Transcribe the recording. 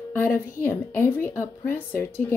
Out of him every oppressor together.